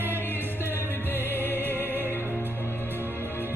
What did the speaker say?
Every day.